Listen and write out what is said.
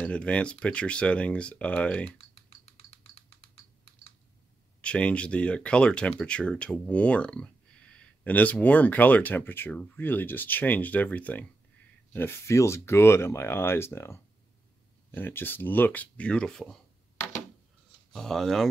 In advanced picture settings, I changed the color temperature to warm. And this warm color temperature really just changed everything. And it feels good on my eyes now. And it just looks beautiful. Now I'm